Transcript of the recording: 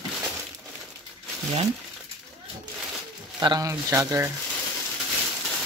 Yan. Parang jogger.